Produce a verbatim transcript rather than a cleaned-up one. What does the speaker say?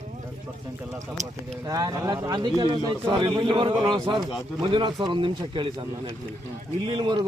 Percent ಎಲ್ಲ support ಇದೆ. Sir, ಇಲ್ಲಿವರೆಗೂ ಸರ್, ಮಂಜುನಾಥ್ ಸರ್, ಒಂದು ನಿಮಿಷ ಕೇಳಿ ಸರ್, ನಾನು ಹೇಳ್ತೀನಿ. ಇಲ್ಲಿವರೆಗೂ.